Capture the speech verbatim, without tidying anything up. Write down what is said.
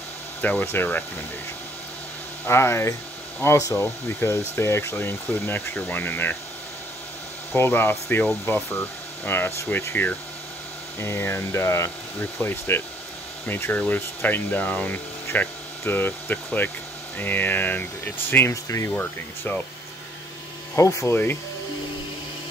That was their recommendation. I also, because they actually include an extra one in there, pulled off the old buffer uh, switch here and uh, replaced it. Made sure it was tightened down, checked the, the click, and it seems to be working. So hopefully